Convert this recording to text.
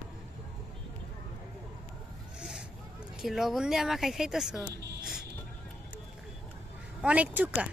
কি লবণ দিয়ে মাখাই খাইতেছো? অনেক চুকা।